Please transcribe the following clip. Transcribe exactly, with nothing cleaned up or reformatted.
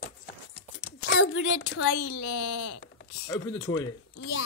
Open the toilet. Open the toilet. Yeah.